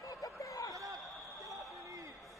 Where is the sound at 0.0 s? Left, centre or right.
Left.